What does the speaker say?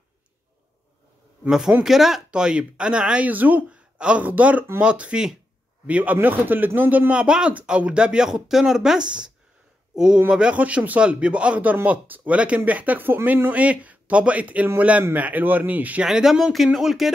مفهوم كده؟ طيب أنا عايزه أخضر مطفي، بيبقى بنخلط الاتنين دول مع بعض، أو ده بياخد تنر بس وما بياخدش مصلب، بيبقى أخضر مط، ولكن بيحتاج فوق منه إيه؟ طبقة الملمع الورنيش. يعني ده ممكن نقول كده.